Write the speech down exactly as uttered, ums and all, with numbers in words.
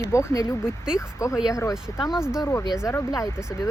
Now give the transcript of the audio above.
І Бог не любить тих, в кого є гроші. Та на здоров'я, заробляйте собі.